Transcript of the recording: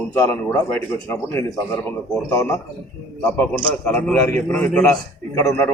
ఉంచాలని కూడా బయటకు వచ్చినప్పుడు నేను ఈ సందర్భంగా కోరుతా ఉన్నా. తప్పకుండా కలెక్టర్ గారికి చెప్పినాం. ఇక్కడ ఉన్నటువంటి.